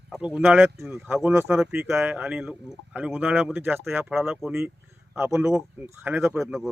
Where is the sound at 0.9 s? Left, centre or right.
Centre.